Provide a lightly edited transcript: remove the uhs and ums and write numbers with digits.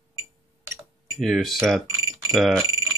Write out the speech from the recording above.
You set the